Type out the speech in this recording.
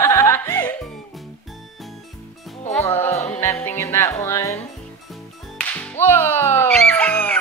Whoa, nothing in that one. Whoa!